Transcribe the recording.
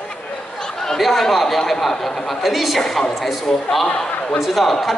不要害怕，不要害怕，不要害怕，等你想好了才说啊！我知道，看。